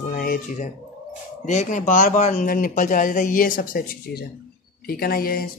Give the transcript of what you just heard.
हैं ये चीज़ें देख लें, बार बार अंदर निप्पल चला जाता है, ये सबसे अच्छी चीज़ है, ठीक है ना। ये।